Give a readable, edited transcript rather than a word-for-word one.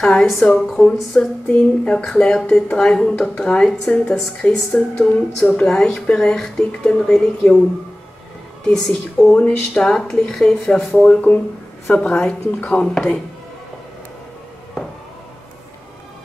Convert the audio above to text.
Kaiser Konstantin erklärte 313 das Christentum zur gleichberechtigten Religion, die sich ohne staatliche Verfolgung verbreiten konnte.